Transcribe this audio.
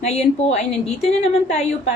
Ngayon po ay nandito na naman tayo para